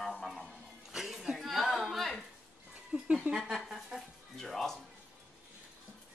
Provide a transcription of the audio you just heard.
These are yum. These are awesome.